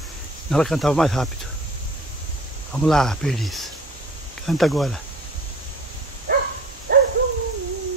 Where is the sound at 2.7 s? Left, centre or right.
Centre.